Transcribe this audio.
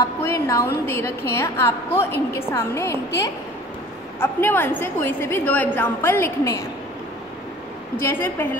आपको ये नाउन दे रखे हैं, आपको इनके सामने इनके अपने मन से कोई से भी दो एग्जाम्पल लिखने हैं। जैसे पहला।